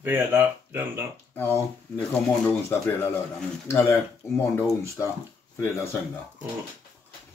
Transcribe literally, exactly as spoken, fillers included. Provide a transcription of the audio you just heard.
Fredag, söndag. Ja, det kom måndag, onsdag, fredag, lördag nu. Eller måndag, onsdag, fredag, söndag. Mm.